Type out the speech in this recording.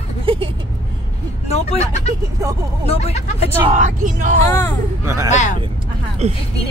No, pues. No. No, pues. No, aquí no. Ah. Vaya. Ajá.